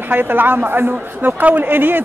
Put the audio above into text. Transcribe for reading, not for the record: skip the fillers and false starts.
الحياة العامة، أنه نلقاو الآليات.